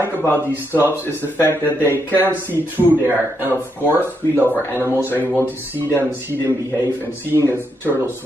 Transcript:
Like about these tubs is the fact that they can see through there, and of course we love our animals and we want to see them behave, and seeing a turtle